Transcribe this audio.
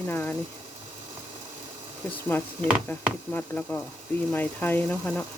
นานี่ คริสต์มาสนี่จ้ะคริสต์มาสแล้วก็ปีใหม่ไทยเนาะค่ะเนาะ